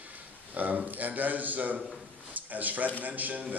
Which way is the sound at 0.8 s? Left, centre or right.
Right.